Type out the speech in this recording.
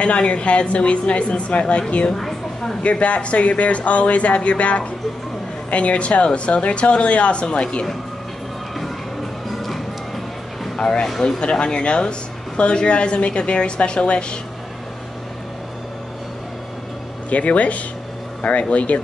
And on your head so he's nice and smart like you. Your back so your bears always have your back. And your toes so they're totally awesome like you. All right, will you put it on your nose? Close your eyes and make a very special wish. Do you have your wish? All right, will you give